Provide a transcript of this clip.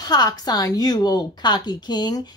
Pox on you, old cocky king.